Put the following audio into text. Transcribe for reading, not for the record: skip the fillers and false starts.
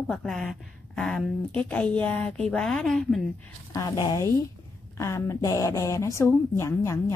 Hoặc là cái cây vá đó mình để mình đè đè nó xuống, nhận nhận.